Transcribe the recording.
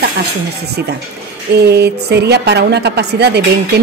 A su necesidad. Sería para una capacidad de 20.